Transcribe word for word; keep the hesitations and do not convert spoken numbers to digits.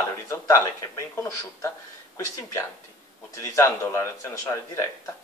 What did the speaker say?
Orizzontale che è ben conosciuta, questi impianti, utilizzando la radiazione solare diretta,